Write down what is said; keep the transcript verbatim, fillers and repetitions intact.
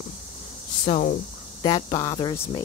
So that bothers me.